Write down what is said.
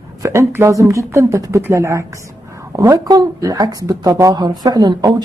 فأنت لازم جدا تثبت له العكس، وما يكون العكس بالتظاهر، فعلا.